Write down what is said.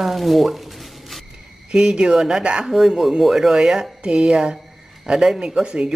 nguội. Khi dừa nó đã hơi nguội nguội rồi á thì ở đây mình có sử dụng.